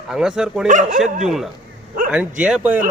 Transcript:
हांगासर कोणी लक्षच दिवंक ना आनी जे पळय.